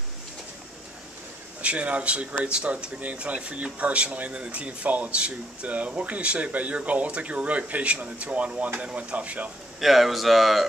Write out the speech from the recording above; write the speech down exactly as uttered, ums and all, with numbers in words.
Shane, obviously great start to the game tonight for you personally, and then the team followed suit. Uh, what can you say about your goal? It looked like you were really patient on the two-on-one, then went top shelf. Yeah, it was uh,